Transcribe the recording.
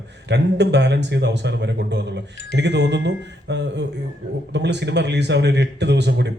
രണ്ടും ബാലൻസ് ചെയ്ത് അവസാനം വരെ കൊണ്ടുപോകാന്നുള്ളത്. എനിക്ക് തോന്നുന്നു നമ്മൾ സിനിമ റിലീസാവുന്ന ഒരു 8 ദിവസം കൂടി.